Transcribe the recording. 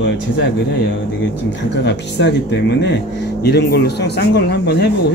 제작을 해요. 근데 이게 좀 단가가 비싸기 때문에 이런 걸로 싼 걸로 한번 해보고.